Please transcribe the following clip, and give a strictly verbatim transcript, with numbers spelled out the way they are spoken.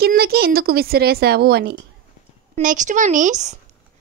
కిందకి ఎందుకు విసిరేసావు అని. Next one is.